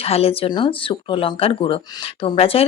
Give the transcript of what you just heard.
ঝালের জন্য শুকনো লঙ্কার গুঁড়ো। তোমরা চাইলে।